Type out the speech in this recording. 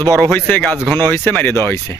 বড় হয়েছে, গাছ ঘন হয়েছে, মারিয়ে দেওয়া হয়েছে।